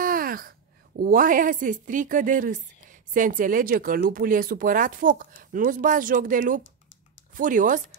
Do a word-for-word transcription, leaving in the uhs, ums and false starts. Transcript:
Oaia se strică de râs. Se înțelege că lupul e supărat foc. Nu-ți bați joc de lup. Furios,